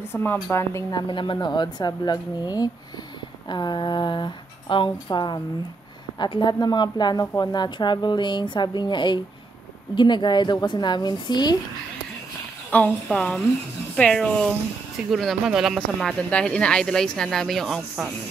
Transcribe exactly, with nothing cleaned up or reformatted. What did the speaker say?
Sa mga bonding namin na manood sa vlog ni uh, Ong Fam. At lahat ng mga plano ko na traveling, sabi niya ay ginagaya daw kasi namin si Ong Fam. Pero siguro naman walang masama doon dahil ina-idolize nga namin yung Ong Fam.